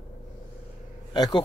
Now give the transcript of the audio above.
Ecco.